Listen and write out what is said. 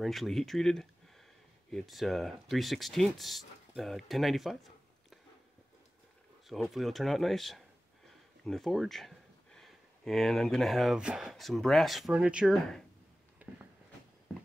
Differentially heat treated. It's 3/16, 1095. So hopefully it'll turn out nice in the forge. And I'm gonna have some brass furniture.